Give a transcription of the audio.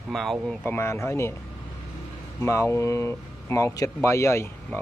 ម៉ោងប្រហែលហើយនេះម៉ោងជិត3ហើយ។